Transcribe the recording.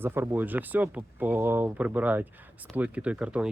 Зафарбують вже все, прибирають з плитки той картон.